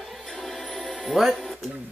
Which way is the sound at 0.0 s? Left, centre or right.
Centre.